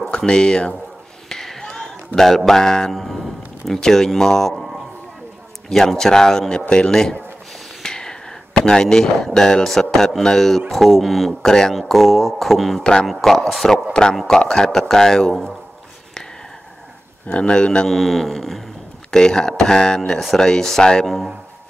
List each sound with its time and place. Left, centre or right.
0.2 s speech: centre
1.3 s a sound: centre
2.1 s speech: centre
11.4 s speech: centre
11.7 s speech: centre
17.3 s a man's voice: left
17.8 s speech: centre